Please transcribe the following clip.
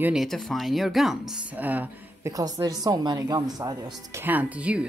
You need to find your guns, because there's so many guns I just can't use.